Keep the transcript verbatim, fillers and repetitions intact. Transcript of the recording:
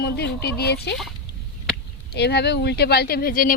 মধ্যে রুটি দিয়েছি, এভাবে উল্টে পাল্টে ভেজে নেব।